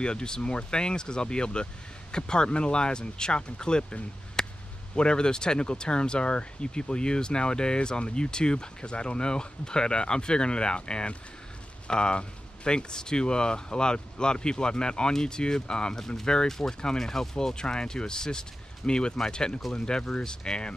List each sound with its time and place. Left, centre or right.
0.0 s speech: left
4.4 s a sound: left
4.9 s speech: left
16.4 s speech: centre
17.6 s speech: left